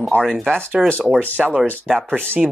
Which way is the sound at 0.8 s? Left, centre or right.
Centre.